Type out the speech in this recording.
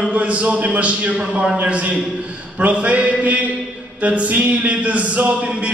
Dërgoi Zoti mëshirë për mbarë njerëzinë. Profeti të cilit Zoti mbi.